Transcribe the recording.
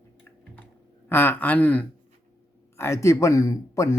อันไอ้ตี้เปิ้น